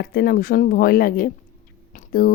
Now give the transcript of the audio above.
না ভীষণ ভয় লাগে। তো।